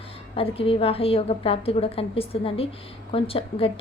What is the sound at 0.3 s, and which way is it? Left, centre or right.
A woman's voice, left.